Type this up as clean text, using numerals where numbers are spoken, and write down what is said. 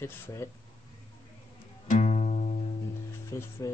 Fifth fret, fifth fret.